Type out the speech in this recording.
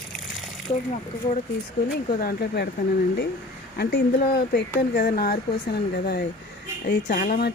ఇంకొక మొక్క కూడా తీసుకుని ఇంకో దాంట్లో పెడతానండి. అంటే ఇందులో పెట్టాను కదా, నారు పోసాను కదా, అది చాలా.